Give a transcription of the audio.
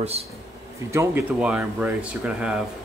If you don't get the wire and brace, you're going to have